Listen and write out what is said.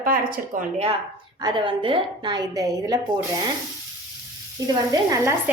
அரைச்சிருக்கோம் இல்லையா, அதை வந்து நான் இதில் போடுறேன். இது வந்து நல்லா.